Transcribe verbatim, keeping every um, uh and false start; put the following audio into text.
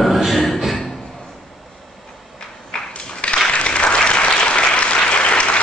La gente.